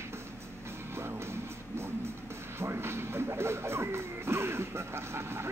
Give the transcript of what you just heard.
Round 1, fight!